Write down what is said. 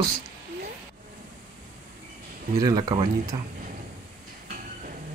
Miren la cabañita.